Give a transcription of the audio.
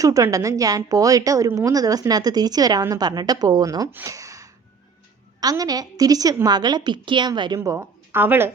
ഷൂട്ടുണ്ടെന്നും ഞാൻ പോയിട്ട് ഒരു 3 ദിവസത്തിനകത്ത് തിരിച്ചു വരാമെന്നും പറഞ്ഞിട്ട് പോകുന്നു. അങ്ങനെ തിരിച്ച് മകളെ പിക്ക് ചെയ്യാൻ വരുമ്പോൾ അവൾ